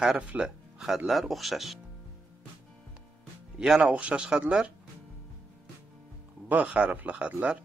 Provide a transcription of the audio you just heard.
Harfli xatlar o'xshash. Yana o'xshash xatlar B harfli xatlar.